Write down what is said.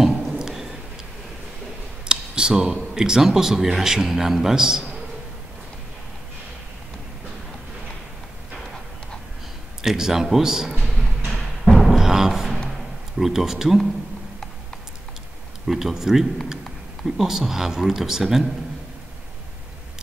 So examples of irrational numbers. Examples, we have root of 2, root of 3. We also have root of 7.